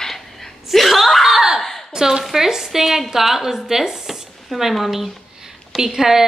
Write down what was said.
Stop! So first thing I got was this for my mommy because